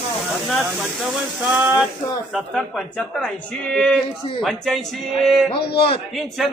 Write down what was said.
50, 55, 60, 70, 75, 80, 85. 90. 300.